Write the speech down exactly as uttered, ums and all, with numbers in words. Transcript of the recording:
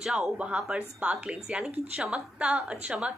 जाओ वहाँ पर स्पार्कलिंग्स यानी कि चमकता चमक।